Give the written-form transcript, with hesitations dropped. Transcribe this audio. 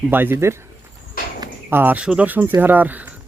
বাইজিদের। আর সুদর্শন চেহারার।